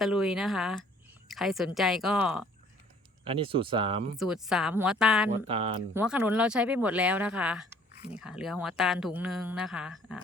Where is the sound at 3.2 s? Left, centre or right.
Centre.